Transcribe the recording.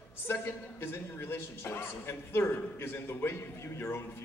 Second is in your relationships. And third is in the way you view your own future.